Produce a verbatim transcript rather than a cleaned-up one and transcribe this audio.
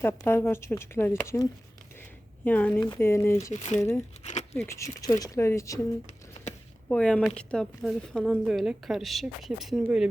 Kitaplar var çocuklar için. Yani beğenecekleri. Küçük çocuklar için boyama kitapları falan böyle karışık. Hepsini böyle.